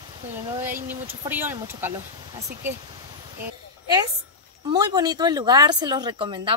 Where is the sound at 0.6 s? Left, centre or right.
Centre.